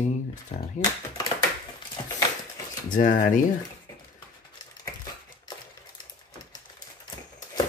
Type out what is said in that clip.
It's down here. Down here.